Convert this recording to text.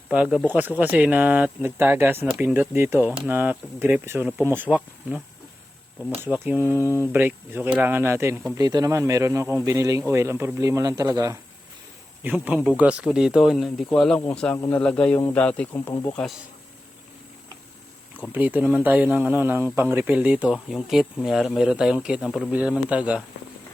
Pag bukas ko kasi na nagtagas, na pindot dito, na grip, so pumuswak, no? Pumuswak yung brake. So kailangan natin. Kompleto naman, meron akong biniling oil. Ang problema lang talaga yung pangbugas ko dito. Hindi ko alam kung saan ko nalagay yung dati kong pangbukas. Kompleto naman tayo ng pang-refill dito, yung kit, mayroon tayong kit. Ang problema naman talaga,